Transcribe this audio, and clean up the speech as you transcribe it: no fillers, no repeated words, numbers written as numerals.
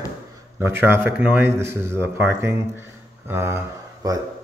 No traffic noise. This is the parking, but.